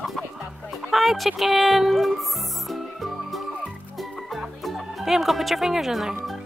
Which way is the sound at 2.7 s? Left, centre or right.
Centre.